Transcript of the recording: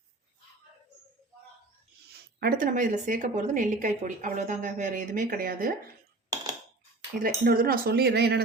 அடுத்து நம்ம இதில் சேர்க்க போகிறது நெல்லிக்காய் பொடி. அவ்வளோதாங்க, வேறு எதுவுமே கிடையாது. இதில் இன்னொரு தடவை நான் சொல்லிடுறேன் என்னென்ன.